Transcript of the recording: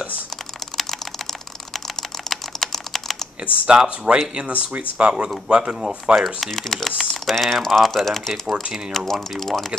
It stops right in the sweet spot where the weapon will fire, so you can just spam off that MK14 in your 1v1, get